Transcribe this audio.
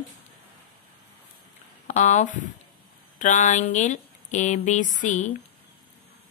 Of triangle ABC.